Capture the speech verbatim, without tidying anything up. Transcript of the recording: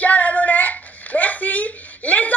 La monnaie. Merci. Les